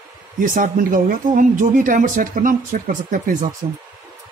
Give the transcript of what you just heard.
ये 60 मिनट का हो गया। तो हम जो भी टाइमर सेट करना हम सेट कर सकते हैं अपने हिसाब से हम।